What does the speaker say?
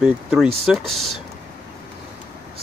Big 3-6.